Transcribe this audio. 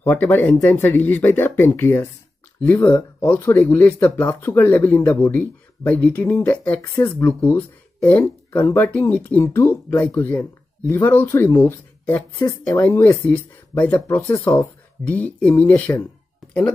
Whatever enzymes are released by the pancreas. Liver also regulates the blood sugar level in the body by retaining the excess glucose and converting it into glycogen. Liver also removes excess amino acids by the process of deamination.